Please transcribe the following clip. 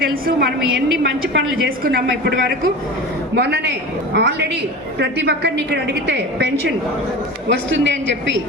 తెలుసు మనం ఎన్ని మంచి పనులు చేసుకున్నామో ఇప్పటి వరకు. మొన్ననే ఆల్రెడీ ప్రతి ఒక్కరిని ఇక్కడ అడిగితే పెన్షన్ వస్తుంది అని చెప్పి.